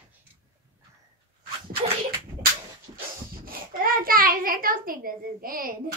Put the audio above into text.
Guys, I don't think this is good.